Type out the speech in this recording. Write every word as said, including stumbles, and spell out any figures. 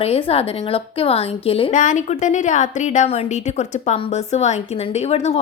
സാധനങ്ങളൊക്കെ വാങ്ങിക്കല്. ഡാനിക്കുട്ടന് രാത്രി ഇടാൻ വേണ്ടിയിട്ട് കുറച്ച് പമ്പേഴ്സ് വാങ്ങിക്കുന്നുണ്ട്. ഇവിടുന്ന്.